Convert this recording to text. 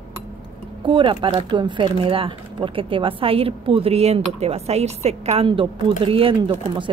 Cura para tu enfermedad, porque te vas a ir pudriendo, te vas a ir secando, pudriendo, como se